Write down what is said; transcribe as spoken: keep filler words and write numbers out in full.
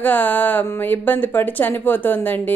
ఇబ్బంది పడి చనిపోతుందండి.